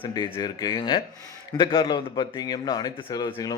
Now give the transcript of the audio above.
இருக்குங்க. இந்த காரில் வந்து பார்த்தீங்கன்னா அனைத்து செலவு விஷயங்களும்.